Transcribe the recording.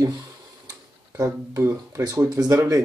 Как бы происходит выздоровление.